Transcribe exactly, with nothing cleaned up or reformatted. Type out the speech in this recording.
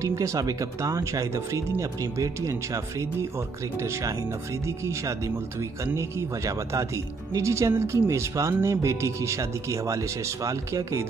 Team के साबिक कप्तान शाहिद अफरीदी ने अपनी बेटी अंशा अफरीदी और क्रिकेटर शाहीन अफरीदी की शादी मुलतवी करने की वजह बता दी। निजी चैनल की मेज़बान ने बेटी की शादी के हवाले से सवाल किया कि।